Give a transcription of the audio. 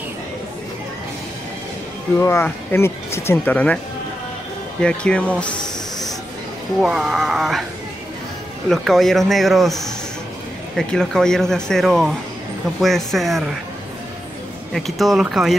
Y aquí vemos, ¡wow!, los caballeros negros. Y aquí los caballeros de acero. No puede ser. Y aquí todos los caballeros.